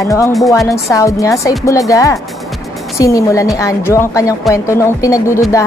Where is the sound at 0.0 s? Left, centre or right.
Centre.